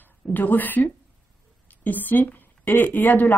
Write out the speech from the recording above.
De refus ici, et il y a de